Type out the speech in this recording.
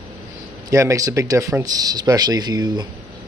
Yeah, it makes a big difference, especially if you